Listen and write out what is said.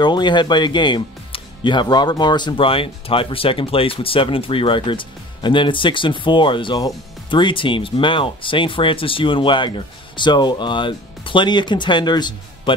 They're only ahead by a game. You have Robert Morris and Bryant tied for second place with 7-3 records. And then at 6-4, there's a whole three teams, Mount, St. Francis U, and Wagner. So plenty of contenders. But